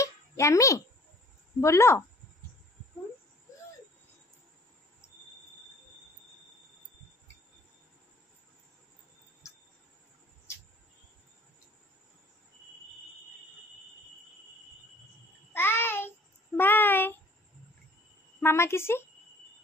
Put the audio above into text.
Yummy बोलो। Bye. Bye. मामा किसी।